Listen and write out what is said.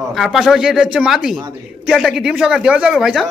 আর পাশাপাশি এটা হচ্ছে মাদি। পেয়ারটা কি ডিম সহকারে দেওয়া যাবে ভাইজান?